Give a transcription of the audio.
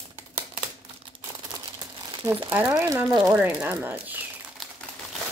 Because I don't remember ordering that much.